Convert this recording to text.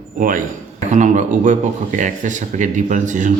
Y. এখন আমরা উভয় পক্ষকে এক্সের সাপেক্ষে ডিফারেন্সিয়েশন।